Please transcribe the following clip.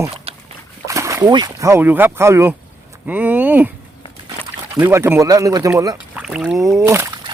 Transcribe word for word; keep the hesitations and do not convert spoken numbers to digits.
อุ้ยเข้าอยู่ครับ เข้าอยู่ อืม นึกว่าจะหมดแล้ว นึกว่าจะหมดแล้ว โอ้